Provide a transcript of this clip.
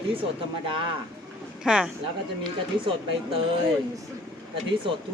ทิสดธรรมดา ค่ะ แล้วก็จะมีกะทิสดใบเตย กะทิสดทุ